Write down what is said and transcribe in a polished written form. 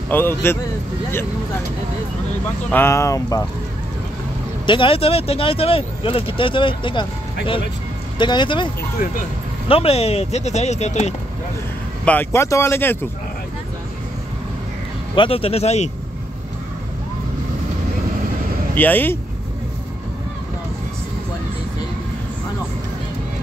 Después de estudiar, venimos a vender de esto. Ah, va. Tenga este, ve, tenga este, ve. Yo les quité este, ve, tenga. Tenga este, ve. No, hombre, siéntese ahí, es que estoy. Va, ¿y cuánto valen estos? ¿Cuántos tenés ahí? ¿Y ahí? No, 46. Ah, no.